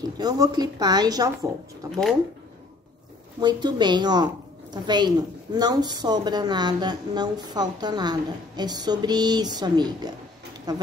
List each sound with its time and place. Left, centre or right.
0.0 s speech: centre
1.9 s speech: centre
3.3 s a woman's voice: centre